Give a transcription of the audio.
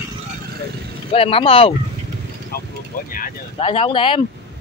Có đem mắm không? Không luôn, bỏ nhà chứ. Tại sao không đem?